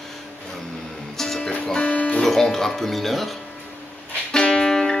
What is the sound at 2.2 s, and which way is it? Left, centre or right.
Speech, centre.